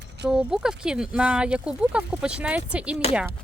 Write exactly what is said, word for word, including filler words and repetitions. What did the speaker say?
То буковки, на яку буковку починається ім'я.